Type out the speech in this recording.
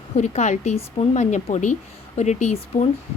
ഒരു 1/4 ടീസ്പൂൺ മഞ്ഞൾപ്പൊടി, 1 ടീസ്പൂൺ.